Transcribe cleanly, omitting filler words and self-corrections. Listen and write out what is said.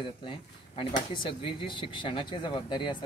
जातलें आनी बाकी सगळी जी शिक्षणाची जबाबदारी आसा.